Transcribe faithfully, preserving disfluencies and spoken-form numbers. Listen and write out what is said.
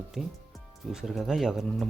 చూసారు కదా, ఎదరుండి.